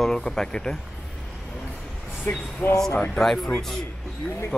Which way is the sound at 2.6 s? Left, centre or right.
Left.